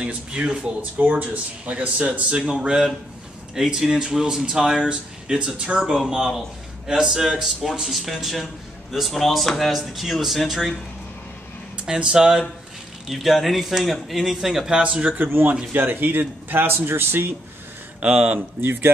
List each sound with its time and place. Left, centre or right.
0.0 s speech: right; by 10.7 s centre
11.7 s speech: centre
14.8 s speech: right
15.7 s a man's voice: right
18.0 s speech: right
18.6 s a man's voice: right